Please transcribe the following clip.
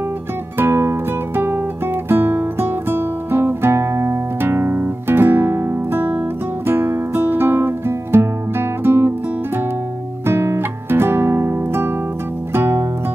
(no speech)